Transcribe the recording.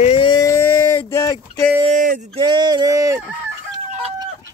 Hey, DuckTales did it!